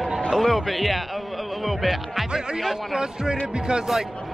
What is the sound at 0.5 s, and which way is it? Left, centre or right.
Speech, centre.